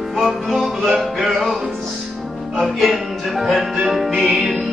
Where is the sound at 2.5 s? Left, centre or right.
Centre.